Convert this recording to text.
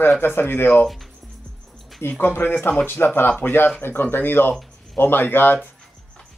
Acá está el video. Y compren esta mochila para apoyar el contenido. Oh my god.